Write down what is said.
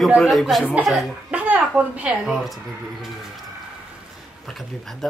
Kuleel ay ku sheeg moogtahay. Dhexdeeda ku wada baxay adiga. Horta baby, iga horta. Marka baby hadda.